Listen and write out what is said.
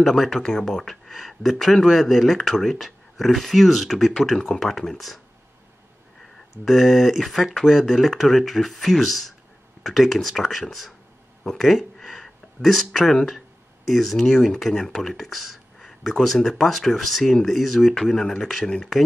Am I talking about? The trend where the electorate refused to be put in compartments. The effect where the electorate refused to take instructions. Okay? This trend is new in Kenyan politics because in the past we have seen the easy way to win an election in Kenya.